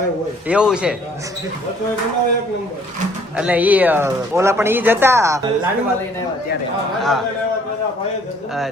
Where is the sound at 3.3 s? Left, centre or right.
Centre.